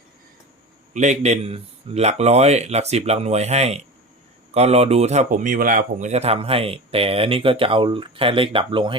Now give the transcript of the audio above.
เลขเด่นหลักร้อยหลักสิบหลักหน่วยให้ ก็รอดูถ้าผมมีเวลาผมก็จะทำให้ แต่อันนี้ก็จะเอาแค่เลขดับลงให้